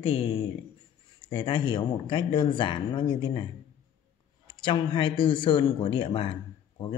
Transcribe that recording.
Thì để ta hiểu một cách đơn giản nó như thế này. Trong 24 sơn của địa bàn của cái